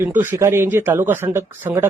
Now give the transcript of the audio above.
पिंटू शिकारे यांची तालुका संघटक.